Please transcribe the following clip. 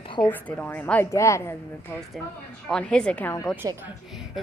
Posted on it. My dad hasn't been posting on his account. Go check his.